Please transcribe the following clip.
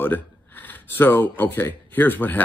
So, okay, here's what happened.